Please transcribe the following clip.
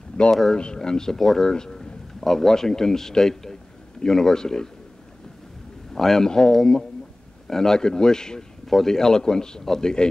Daughters and supporters of Washington State University. I am home, and I could wish for the eloquence of the